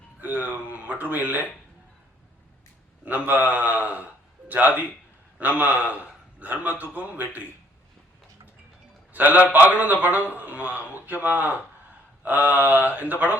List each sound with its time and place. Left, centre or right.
0.2 s a man's voice: right
3.0 s a man's voice: right
9.1 s a man's voice: right